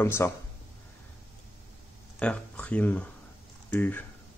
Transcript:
Comme ça. R' U.